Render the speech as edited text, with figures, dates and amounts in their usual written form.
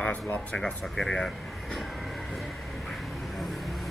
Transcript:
Lapsen kanssa kirjaa.